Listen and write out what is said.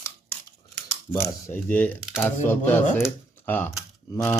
বাস, এই যে কাজ চলতে আছে। হ্যাঁ, না।